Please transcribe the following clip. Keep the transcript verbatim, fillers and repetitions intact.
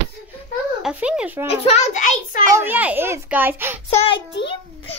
I think it's round. It's round eight, Cyrus. Oh yeah, it is, guys. So do you?